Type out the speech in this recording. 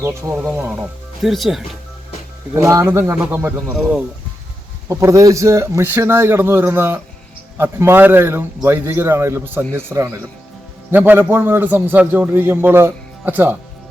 സന്തോഷപ്രദമാണോ? തീർച്ചയായിട്ടും. ഇതിൽ ആനന്ദം കണ്ടെത്താൻ പറ്റുന്നുണ്ടോ? അപ്പൊ പ്രത്യേകിച്ച് മിഷനായി കടന്നു വരുന്ന ആത്മാരായാലും വൈദികരാണേലും സന്യസ്തരാണേലും ഞാൻ പലപ്പോഴും ഇവരോട് സംസാരിച്ചുകൊണ്ടിരിക്കുമ്പോൾ, അച്ഛാ,